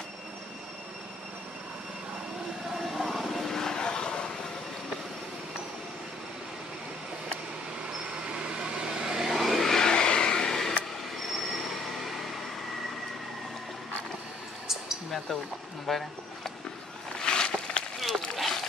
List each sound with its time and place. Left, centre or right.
2.7 s vehicle: centre
8.3 s vehicle: centre
11.3 s train: centre
15.9 s speech: centre
17.2 s a sound: centre
18.3 s a sound: centre